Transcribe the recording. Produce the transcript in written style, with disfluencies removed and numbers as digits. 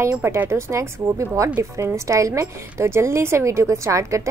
हूँ potato snacks, वो भी बहुत डिफरेंट स्टाइल में। तो जल्दी से वीडियो को स्टार्ट करते हैं।